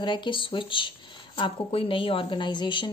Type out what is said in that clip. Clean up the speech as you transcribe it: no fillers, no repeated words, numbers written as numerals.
रहा है कि स्विच, आपको कोई नई ऑर्गेनाइजेशन।